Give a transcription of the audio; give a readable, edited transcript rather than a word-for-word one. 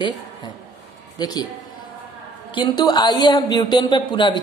हैं। देखिए, किंतु आइए हम ब्यूटेन पर पुनः।